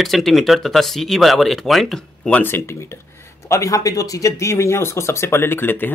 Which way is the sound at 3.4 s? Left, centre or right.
Left.